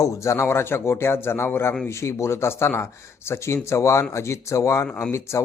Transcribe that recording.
जनावराच्या गोठ्यात जनावरांविषयी बोलत असताना सचिन चव्हाण, अजित चव्हाण, अमित चव्हाण.